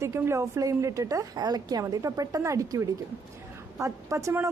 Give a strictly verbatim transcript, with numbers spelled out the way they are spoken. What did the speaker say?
Law ഫ്ലെയിമിലിട്ടിട്ട് ഇളക്കിയാൽ മതി കേട്ടോ, പെട്ടെന്ന് അടുക്കി പിടിക്കും. പച്ചമണം.